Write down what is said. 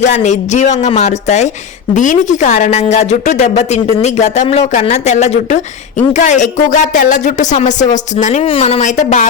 నిర్జీవంగా మారుస్తాయి. దీనికి కారణంగా జుట్టు దెబ్బతింటుంది. గతంలో కన్నా తెల్ల జుట్టు ఇంకా ఎక్కువగా తెల్ల జుట్టు సమస్య వస్తుందని మనమైతే.